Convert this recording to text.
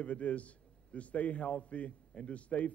It is to stay healthy and to stay